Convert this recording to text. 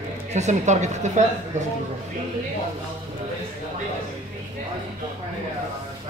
شو نسمي ال target اختفى؟ Doesn't resolve.